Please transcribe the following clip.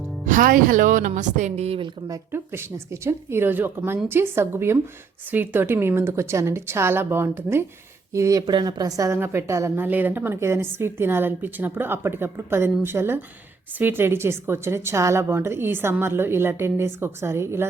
Hi, hello, నమస్తే అండి. Welcome back to Krishna's kitchen. ఈరోజు ఒక మంచి సగ్గుబియ్యం స్వీట్ తోటి మీ ముందుకు వచ్చానండి. చాలా బాగుంటుంది. ఇది ఎప్పుడైనా ప్రసాదంగా పెట్టాలన్నా, లేదంటే మనకి ఏదైనా స్వీట్ తినాలనిపించినప్పుడు అప్పటికప్పుడు 10 నిమిషాల్లో స్వీట్ రెడీ చేసుకోవచ్చని చాలా బాగుంటుంది. ఈ సమ్మర్లో ఇలా 10 డేస్కి ఒకసారి ఇలా.